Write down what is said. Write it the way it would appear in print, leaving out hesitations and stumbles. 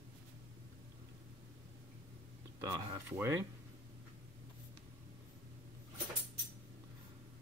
It's about halfway.